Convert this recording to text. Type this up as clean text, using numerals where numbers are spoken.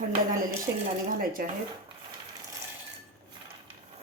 थंड झालेले शेंगदाणे घालायचे आहेत.